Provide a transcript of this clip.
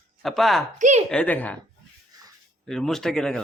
আপা। কি? এই দেখা, মুস্তাকে।